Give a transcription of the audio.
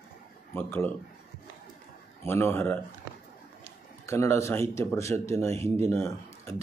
ಮಕ್ಕಳು. ಮನೋಹರ ಕನ್ನಡ ಸಾಹಿತ್ಯ ಪರಿಷತ್ತಿನ ಹಿಂದಿನ.